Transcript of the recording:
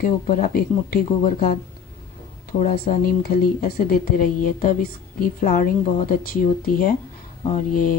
के ऊपर आप एक मुट्ठी गोबर खाद, थोड़ा सा नीम खली ऐसे देते रहिए, तब इसकी फ्लावरिंग बहुत अच्छी होती है और ये।